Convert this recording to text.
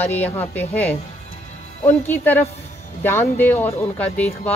यहाँ पे हैं, उनकी तरफ ध्यान दे और उनका देखभाल।